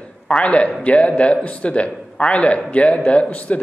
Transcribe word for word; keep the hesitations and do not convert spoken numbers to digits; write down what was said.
Ala, ga, da ustida. Ala, ga, da ustida.